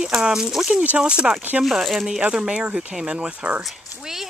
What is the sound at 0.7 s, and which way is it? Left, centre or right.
Speech, right.